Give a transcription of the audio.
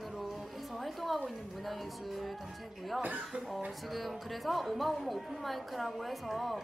해서 활동하고 있는 문화예술 단체고요. 지금 그래서 오마오마 오픈마이크라고 해서.